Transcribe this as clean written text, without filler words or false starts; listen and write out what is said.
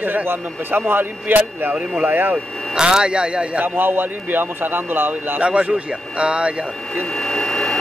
Cuando empezamos a limpiar, le abrimos la llave. Ah, ya. Echamos agua limpia y vamos sacando la agua sucia. Ah, ya. ¿Entiendes?